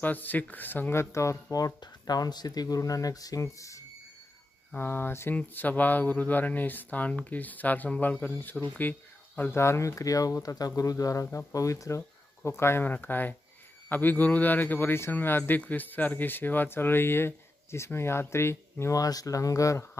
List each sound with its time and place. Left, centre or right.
0.0 s a man's voice: left
1.1 s speech: left
1.5 s speech: left
4.7 s a man's voice: left
9.4 s speech: left
12.4 s a man's voice: left
18.9 s speech: left